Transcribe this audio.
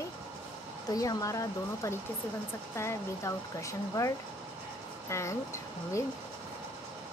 तो ये हमारा दोनों तरीके से बन सकता है, without question word and with।